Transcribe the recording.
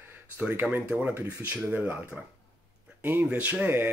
Storicamente una è più difficile dell'altra. E invece